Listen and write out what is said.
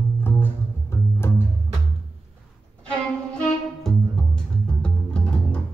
(no speech)